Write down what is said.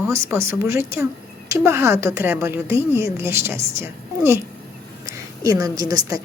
Способу життя. Чи багато треба людині для щастя? Ні. Іноді достатньо.